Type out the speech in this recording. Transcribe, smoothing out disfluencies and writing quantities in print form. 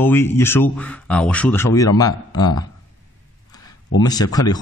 微一收啊，我收的稍微有点慢啊，我们写快了以后。